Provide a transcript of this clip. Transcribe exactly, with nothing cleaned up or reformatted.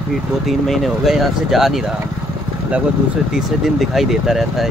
दो तीन महीने हो गए यहाँ से जा नहीं रहा, लगभग दूसरे तीसरे दिन दिखाई देता रहता है।